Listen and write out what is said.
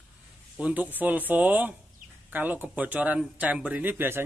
Untuk Volvo, kalau kebocoran chamber ini biasanya